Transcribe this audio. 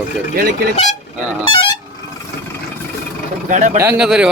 ಹೇಳಿ ಕೇಳಿ. ಹಾಂ ಹಾಂ ಸ್ವಲ್ಪ ಗಾಡ. ಹೆಂಗದ ರೀ?